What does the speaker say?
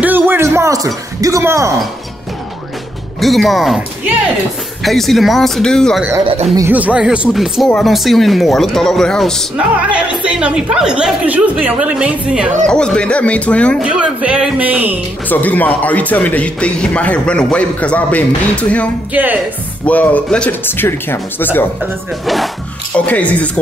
Dude, where is monster? Google Mom. Google Mom. Yes. Have you seen the monster, dude? Like, I mean, he was right here sweeping the floor. I don't see him anymore. I looked all over the house. No, I haven't seen him. He probably left because you was being really mean to him. I wasn't being that mean to him. You were very mean. So, Google Mom, are you telling me that you think he might have run away because I've been mean to him? Yes. Well, let's check the security cameras. Let's go. Let's go. Okay, ZZ Squad.